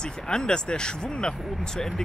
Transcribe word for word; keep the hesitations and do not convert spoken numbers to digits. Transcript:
Sich an, dass der Schwung nach oben zu Ende